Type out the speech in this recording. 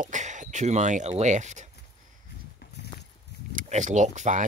To my left is Loch Fad.